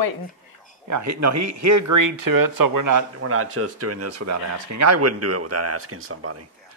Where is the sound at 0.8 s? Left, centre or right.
Right.